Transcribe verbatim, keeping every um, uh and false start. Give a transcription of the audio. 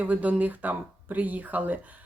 Ви до них там приїхали.